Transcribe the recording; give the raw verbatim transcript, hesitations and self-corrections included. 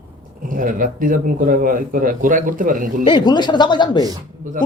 আর রাত্রি যাপন করা বা ই করা ঘোরা করতে পারেন, ঘুরলে। এই ঘুরলে সেটা জামাই জানবে।